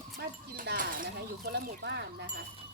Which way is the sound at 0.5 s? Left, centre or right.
Right.